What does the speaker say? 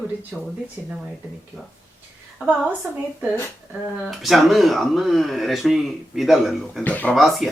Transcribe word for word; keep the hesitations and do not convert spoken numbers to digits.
ഒരു ചോദ്യ ചിഹ്നമായിട്ട് നിൽക്കുക. അപ്പൊ ആ സമയത്ത് ആ, പക്ഷെ അന്ന് അന്ന് രശ്മി ഇതല്ലല്ലോ, എന്താ, പ്രവാസിയല്ല.